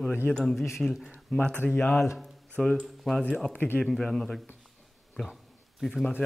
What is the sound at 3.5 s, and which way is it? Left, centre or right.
Speech, left.